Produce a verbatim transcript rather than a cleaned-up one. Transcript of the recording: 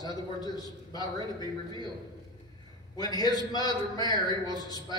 In other words, it's about ready to be revealed. When his mother Mary was espoused.